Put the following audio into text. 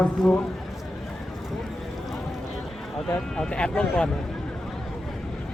เอาแต่แอดลงก่อนนะ